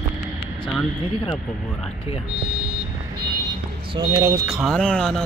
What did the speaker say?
चांद नहीं दिख रहा आपको, वो रहा, ठीक है। सो मेरा कुछ खाना आना।